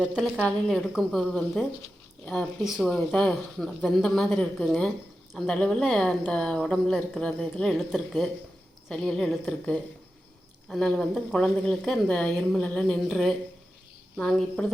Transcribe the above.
வெத்தலை காலையில் எடுக்கும்போது வந்து அப்படி இதாக வெந்த மாதிரி இருக்குங்க. அந்த அளவில் அந்த உடம்புல இருக்கிற அந்த இதில் இழுத்துருக்கு, சளியெல்லாம் இழுத்துருக்கு. அதனால் வந்து குழந்தைகளுக்கு அந்த இருமலெல்லாம் நின்று நாங்கள் இப்படி.